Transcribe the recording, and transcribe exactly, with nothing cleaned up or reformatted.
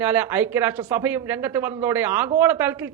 പിന്നാലെ ഐക്യരാഷ്ട്രസഭയും രംഗത്ത് വന്നതോടെ ആഗോളതലത്തിൽ.